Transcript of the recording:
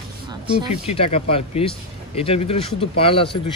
250 টাকা per piece. এটার ভিতরে শুধু পার্ল আছে।